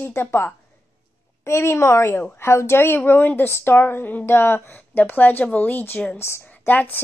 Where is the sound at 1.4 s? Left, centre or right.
Left.